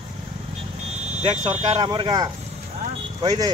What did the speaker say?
ଦେଖ ସରକାର ଆମର ଗାଁ, କହିଦେ।